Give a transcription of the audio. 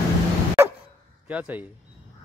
क्या चाहिए?